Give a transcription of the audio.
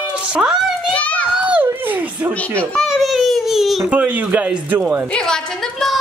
Hi, Nico! You're so cute. What are you guys doing? We're watching the vlog.